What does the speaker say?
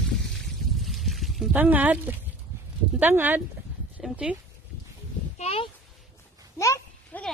Ang tangad. Ang tangad. MT? Okay. Next, we're gonna